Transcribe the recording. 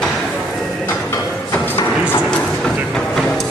These two.